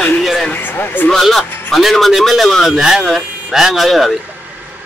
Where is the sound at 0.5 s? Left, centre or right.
Left.